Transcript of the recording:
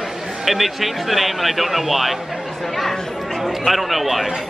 And they changed the name and I don't know why. I don't know why.